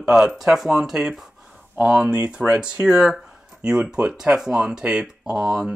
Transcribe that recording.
Teflon tape on the threads here. You would put Teflon tape on